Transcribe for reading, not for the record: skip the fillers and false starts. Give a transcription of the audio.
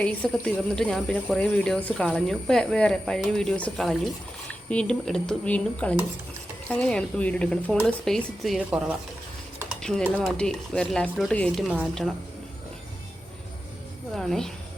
സ്പേസൊക്കെ തീർന്നിട്ട് ഞാൻ പിന്നെ കുറേ വീഡിയോസ് കളഞ്ഞു, വേറെ പഴയ വീഡിയോസ് കളഞ്ഞു, വീണ്ടും എടുത്തു, വീണ്ടും കളഞ്ഞു. അങ്ങനെയാണ് ഇപ്പോൾ വീഡിയോ എടുക്കുന്നത്. ഫോണിൽ സ്പേസ് തീരെ കുറവാണ്. ഇതെല്ലാം മാറ്റി വേറെ ലാപ്പിലോട്ട് കയറ്റി മാറ്റണം. അതാണേ.